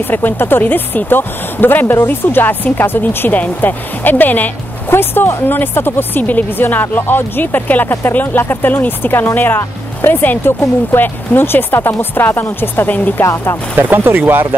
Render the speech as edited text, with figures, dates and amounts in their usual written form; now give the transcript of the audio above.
Frequentatori del sito dovrebbero rifugiarsi in caso di incidente. Ebbene, questo non è stato possibile visionarlo oggi perché la cartellonistica non era presente o comunque non ci è stata mostrata, non ci è stata indicata. Per quanto riguarda